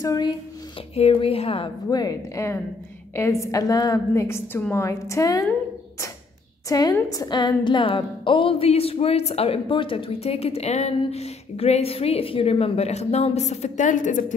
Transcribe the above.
Sorry. Here we have word and is a lab next to my tent. Tent and lab. All these words are important. We take it in grade 3 if you remember. أخذناهم بالصف الثالث إذا.